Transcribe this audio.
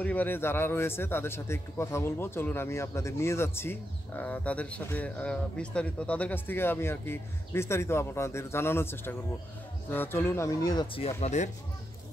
পরিবারে যারা রয়েছে তাদের সাথে একটু কথা বলবো। চলুন আমি আপনাদের নিয়ে যাচ্ছি তাদের সাথে বিস্তারিত, তাদের কাছ থেকে আমি আর কি বিস্তারিত আপনাদের জানানোর চেষ্টা করব। চলুন আমি নিয়ে যাচ্ছি আপনাদের।